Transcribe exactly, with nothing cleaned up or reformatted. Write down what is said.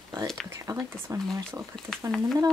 But okay, I like this one more, so I'll put this one in the middle.